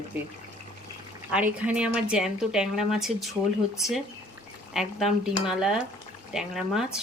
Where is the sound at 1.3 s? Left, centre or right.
Centre.